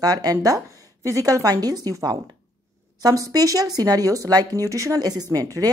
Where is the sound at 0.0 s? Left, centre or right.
Right.